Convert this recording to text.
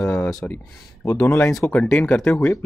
Sorry वो दोनों lines को कंटेन करते हुए।